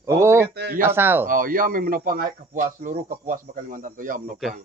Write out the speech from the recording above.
Oh, asal. Oh, iya meh menopang ai Kapuas, seluruh Kapuas ba Kalimantan tu iya menopang.